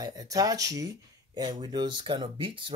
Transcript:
Itachi, and with those kind of beats.